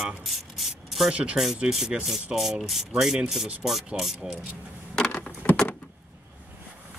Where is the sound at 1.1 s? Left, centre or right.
Right.